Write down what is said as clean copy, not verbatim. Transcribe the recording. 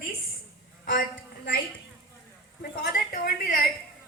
This at night, my father told me that.